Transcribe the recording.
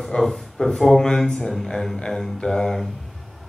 Of performance and.